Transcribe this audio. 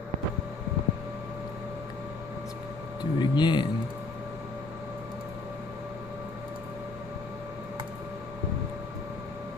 Let's do it again.